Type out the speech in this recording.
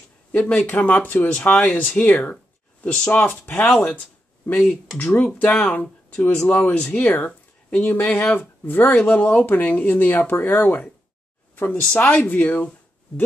It may come up to as high as here. The soft palate may droop down to as low as here, and you may have very little opening in the upper airway. From the side view,